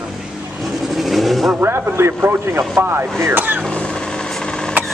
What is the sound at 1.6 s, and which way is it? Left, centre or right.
Speech, right.